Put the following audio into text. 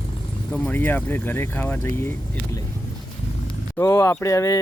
તો મળીએ આપણે ઘરે ખાવા જઈએ એટલે. તો આપણે હવે.